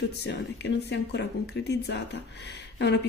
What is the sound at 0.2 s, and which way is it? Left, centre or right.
Speech, left.